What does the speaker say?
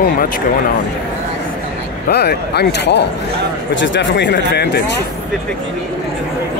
Much going on. But I'm tall, which is definitely an advantage.